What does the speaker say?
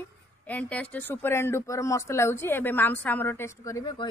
And taste super and duper ମସ୍ତ ଲାଗୁଛି। ଏବେ ମାଂସ ଆମର ଟେଷ୍ଟ କରିବେ।